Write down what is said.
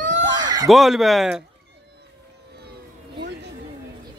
Gol be.